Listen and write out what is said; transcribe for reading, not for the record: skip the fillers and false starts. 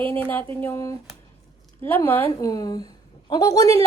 Kainin natin yung laman. Ang kukunin.